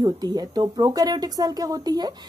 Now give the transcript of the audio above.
होती है। तो प्रोकैरियोटिक सेल क्या होती है?